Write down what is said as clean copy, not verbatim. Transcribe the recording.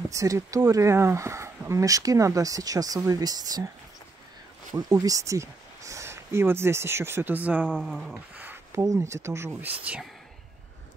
Территория. Мешки надо сейчас вывести, увести. И вот здесь еще все это заполнить и тоже увести.